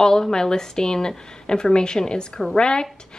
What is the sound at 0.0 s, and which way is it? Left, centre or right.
A woman's voice, left.